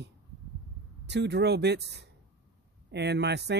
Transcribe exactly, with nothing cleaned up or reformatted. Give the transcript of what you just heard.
Two drill bits and my same.